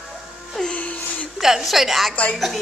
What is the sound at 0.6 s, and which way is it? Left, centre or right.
Music, centre.